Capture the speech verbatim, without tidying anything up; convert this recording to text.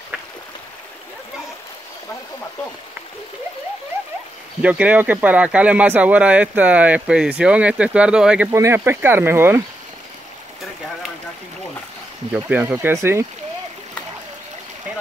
Yo creo que para sacarle más sabor a esta expedición, este Estuardo, hay que poner a pescar mejor. ¿Crees que agarran casi bola? Yo pienso que sí.